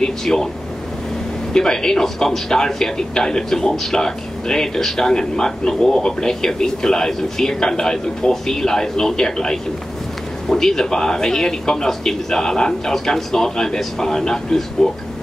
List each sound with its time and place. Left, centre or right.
0.0 s a man's voice: centre
1.5 s a man's voice: centre